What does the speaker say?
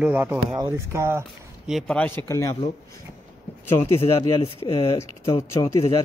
Auto है। और इसका ये प्राइस चेक कर लें आप लोग, 34,000 रियाल, 34,000।